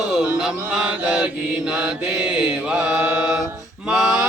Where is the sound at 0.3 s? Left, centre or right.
Centre.